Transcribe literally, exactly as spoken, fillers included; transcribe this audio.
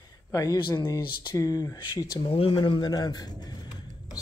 By using these two sheets of aluminum that I've